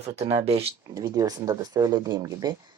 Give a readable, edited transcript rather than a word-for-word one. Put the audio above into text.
Fırtına 5 videosunda da söylediğim gibi.